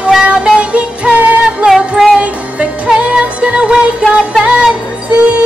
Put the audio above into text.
Round making camp look great, the camp's gonna wake up and see.